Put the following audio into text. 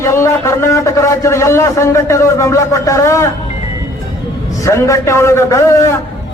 ಎಲ್ಲ ಕರ್ನಾಟಕ ರಾಜ್ಯದ ಎಲ್ಲಾ ಸಂಘಟನೆದವರು ಬೆಂಬಲ ಕೊಟ್ಟಾರ. ಸಂಘಟನೆ ಒಳಗ ಬೆಳೆದ.